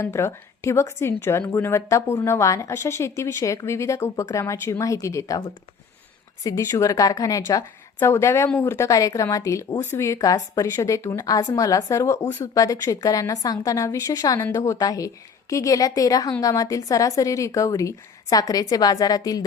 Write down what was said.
तंत्र, ठिबक सिंचन, गुणवत्तापूर्ण वाण अशा शेतीविषयक विविध उपक्रमाची माहिती देत आहोत. सिद्धी शुगर कारखान्याच्या 14व्या मुहूर्त कार्यक्रमातील ऊस विकास परिषदेतून आज मला सर्व ऊस उत्पादक शेतकऱ्यांना सांगताना विशेष आनंद होत आहे की गेल्या 13 हंगामातील सरासरी रिकव्हरी, साखरेचे बाजारातील.